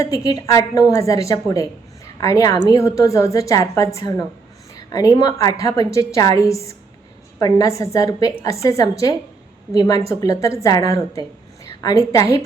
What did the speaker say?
Ticket 8-9 हजाराच्या पुढे आणि आम्ही होतो जवळजवळ 4-5 जणं आणि मग आठा पंचे 40-50 हजार रुपये असेच आमचे विमान चुकलं तर जाणार होते. आणि त्याही.